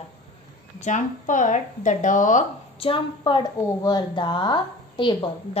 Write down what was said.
Jumped, the dog jumped over the table.